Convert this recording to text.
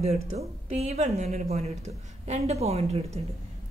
എടുത്തു, P1 എന്ന് പറഞ്ഞൊരു പോയിന്റ് എടുത്തു, രണ്ട് പോയിന്റ് എടുത്തിട്ടുണ്ട്.